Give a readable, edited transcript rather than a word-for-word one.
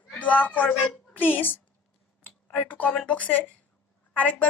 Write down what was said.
দোয়া করবেন প্লিজ। আর একটু কমেন্ট বক্সে আরেকবার।